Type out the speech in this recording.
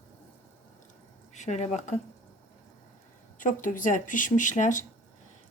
Şöyle bakın. Çok da güzel pişmişler.